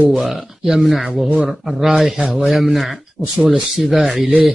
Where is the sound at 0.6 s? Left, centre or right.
Centre.